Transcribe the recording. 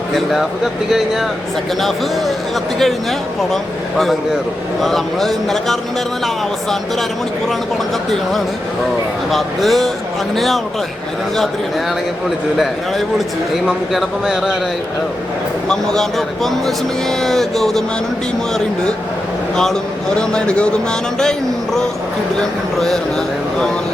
Second half കത്തിക്കഴിഞ്ഞാ second half കത്തിക്കഴിഞ്ഞാൽ പടം പടം കയറും. നമ്മൾ ഇന്നലെ കാരണമുണ്ടായിരുന്ന അവസാനത്തെ ഒരു അരമണിക്കൂറാണ് പടം കത്തിക്കണതാണ്. അപ്പൊ അത് അങ്ങനെ ആവട്ടെ, അതിനാണ് കാത്തിരിക്കണം. അങ്ങനെയാണെങ്കിൽ പൊളിച്ചു അല്ലേ? അങ്ങനെയാണെങ്കിൽ പൊളിച്ചു. ഈ മമ്മൂക്കയോടൊപ്പം വേറെ ആരായി? മമ്മൂക്കാന്റെ ഒപ്പം എന്ന് വെച്ചിട്ടുണ്ടെങ്കിൽ ഗൗതം മേനോൻ ടീം വേറെയുണ്ട്. ആളും അവർ നന്നായിട്ട്. ഗൗതം മേനോന്റെ ഇൻട്രോ കിടിലൻ ഇൻട്രോ ആയിരുന്നു.